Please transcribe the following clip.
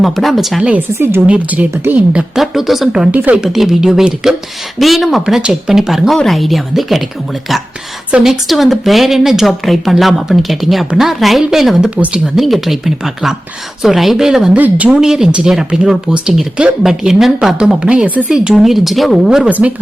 அப்படின்னா நம்ம சேனல்ல SSC junior engineer பத்தி இன்டெப்தா 2025 பத்திய வீடியோவே இருக்கு. வேணும் அப்படின்னா செக் பண்ணி பாருங்க, ஒரு ஐடியா வந்து கிடைக்கும் உங்களுக்கு. ஸோ நெக்ஸ்ட் வந்து வேற என்ன ஜாப் ட்ரை பண்ணலாம் அப்படின்னு கேட்டீங்க அப்படின்னா ரயில்வேல வந்து போஸ்டிங் வந்து நீங்க ட்ரை பண்ணி பார்க்கலாம். ஸோ ரயில்வேல வந்து ஜூனியர் இன்ஜினியர் அப்படிங்கிற ஒரு போஸ்டிங் இருக்கு. பட் என்னன்னு பார்த்தோம் அப்படின்னா SSC junior engineer ஒவ்வொரு வருஷமே.